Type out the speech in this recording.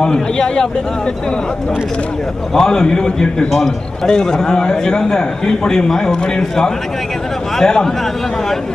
பாலு. ஐயா ஐயா அப்படியே. பாலு 28 பாலு. அடுத்ததாக சிறந்த கீழ்ப்படியும் நாய் ஒபீடியன்ஸ் டாக் சேலம்.